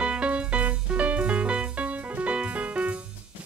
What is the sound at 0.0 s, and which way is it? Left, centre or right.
Music, right.